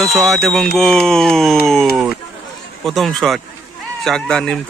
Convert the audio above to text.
Shot এবং গোল। প্রথম shot Chakdah নিম।